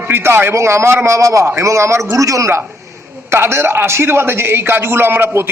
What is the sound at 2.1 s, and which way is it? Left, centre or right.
Speech, right.